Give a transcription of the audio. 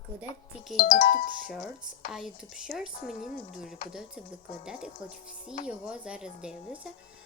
Викладати тільки YouTube Shorts, а YouTube Shorts мені не дуже подобається викладати, хоч всі його зараз дивляться.